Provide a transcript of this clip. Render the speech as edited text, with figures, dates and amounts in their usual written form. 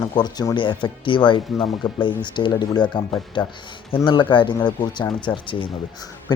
കുറച്ചും കൂടി എഫക്റ്റീവായിട്ട് നമുക്ക് പ്ലേയിങ് സ്റ്റൈൽ അടിപൊളിയാക്കാൻ പറ്റുക എന്നുള്ള കാര്യങ്ങളെക്കുറിച്ചാണ് ചർച്ച ചെയ്യുന്നത്.